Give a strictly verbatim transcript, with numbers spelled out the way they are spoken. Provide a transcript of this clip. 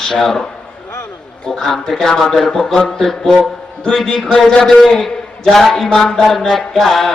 ওখান থেকে আমাদের গন্তব্য দুই দিক হয়ে যাবে। যারা ইমানদার নেককার।